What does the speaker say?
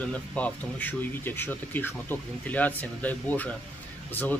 Не впав, тому що уявіть, якщо такий шматок вентиляції, не дай Боже, залетить.